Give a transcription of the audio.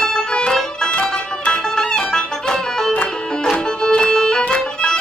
(no speech)